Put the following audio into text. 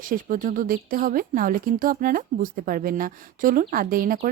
শেষ পর্যন্ত দেখতে হবে, নাহলে কিন্তু আপনারা বুঝতে পারবেন না। চলুন আর দেরি না করে।